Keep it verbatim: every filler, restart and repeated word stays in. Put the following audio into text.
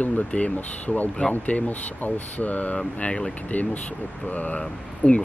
Demos, zowel branddemos als uh, eigenlijk demos op uh, ongevallen.